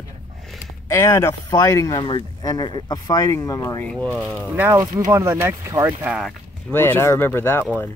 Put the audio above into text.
And a fighting memory. And a fighting memory. Whoa. Now let's move on to the next card pack. Man, I remember that one.